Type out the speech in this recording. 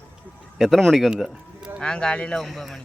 எத்தனை மணிக்கு வந்த? நான் காலையில் 9 மணி.